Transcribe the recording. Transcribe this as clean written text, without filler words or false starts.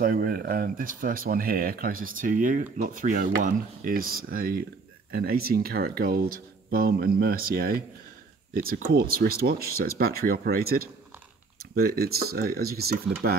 So this first one here, closest to you, lot 301, is an 18 karat gold Baume and Mercier. It's a quartz wristwatch, so it's battery operated, but it's, as you can see from the back,